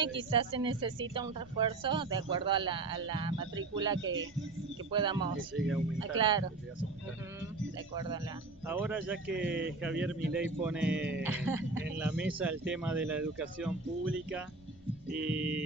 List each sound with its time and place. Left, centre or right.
0.3 s a man's voice: centre
4.0 s speech: right
4.9 s a man's voice: centre
8.6 s speech: centre
15.2 s speech: centre